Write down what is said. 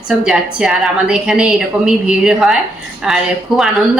সব যাচ্ছে। আর আমাদের এখানে এরকমই ভিড় হয় আর খুব আনন্দ।